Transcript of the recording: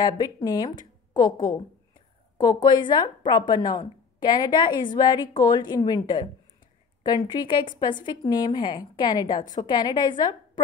Rabbit named Coco. Coco is a proper noun. Canada is very cold in winter. Country का एक specific name है Canada. So Canada is a